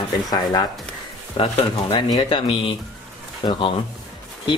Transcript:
เป็นสายรัด แล้วส่วนของด้านนี้ก็จะมี ส่วนของ ที่